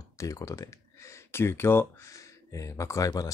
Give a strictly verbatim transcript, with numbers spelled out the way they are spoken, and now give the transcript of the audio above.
っていうことで、急遽、えー、爆買い話。